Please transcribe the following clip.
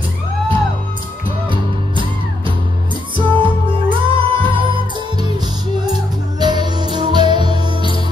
It's only right that you should play the way.